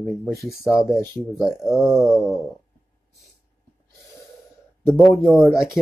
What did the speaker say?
And when she saw that, she was like, oh. The Boneyard, I can't.